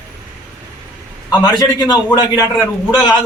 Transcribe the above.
ఆ మరిచెట్టు కింద ఊడ గీడ అంటారు కానీ ఊడ కాదు.